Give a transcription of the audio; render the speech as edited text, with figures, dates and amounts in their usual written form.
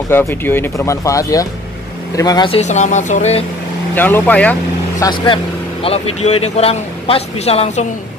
Semoga video ini bermanfaat ya. Terima kasih, selamat sore. Jangan lupa ya, subscribe. Kalau video ini kurang pas bisa langsung.